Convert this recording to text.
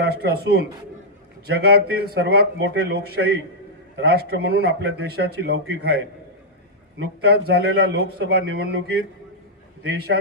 राष्ट्र असून जगातील सर्वात मोठे लोकशाही राष्ट्र म्हणून आपल्या देशाची लौकिक आहे. नुकत्याच झालेल्या लोकसभा निवडणुकीत देशा.